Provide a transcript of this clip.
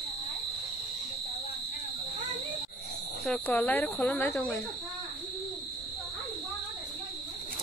To kolai rok khola nai tonglai.